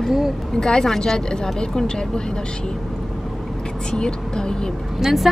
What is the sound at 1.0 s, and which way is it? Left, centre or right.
Speech, left.